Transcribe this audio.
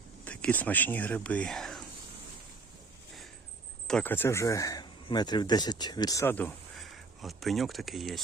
Такі смачні гриби. Так, а це вже метрів 10 від саду. От пеньок такий є.